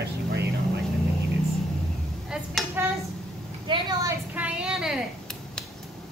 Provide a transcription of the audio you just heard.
Why you don't like the fajitas? That's because Daniel likes cayenne in it.